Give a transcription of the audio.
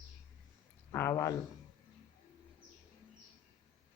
ఆవాలు.